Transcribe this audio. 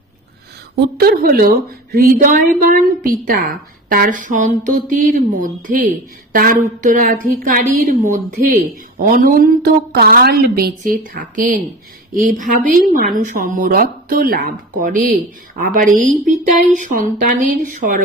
উত্তর হল, হৃদয়বান পিতা তার সন্ততির মধ্যে, তার উত্তরাধিকারীর মধ্যে অনন্তকাল বেঁচে থাকেন। এভাবেই মানুষ অমরত্ব লাভ করে। আবার এই পিতাই সন্তানের।